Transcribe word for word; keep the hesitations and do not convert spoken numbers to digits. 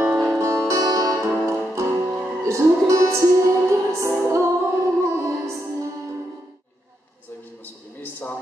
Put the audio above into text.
Żegnam cię miasto moje łzy. Zajmijmy sobie miejsca.